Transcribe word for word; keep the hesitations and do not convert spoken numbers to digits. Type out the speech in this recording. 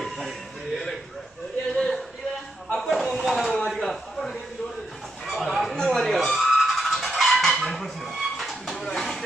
അപ്പുറത്ത്.